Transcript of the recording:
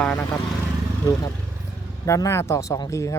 นะครับ ดูครับ ด้านหน้าตอก2ทีครับ